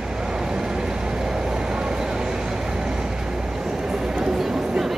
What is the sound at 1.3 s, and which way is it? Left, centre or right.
Vehicle, centre.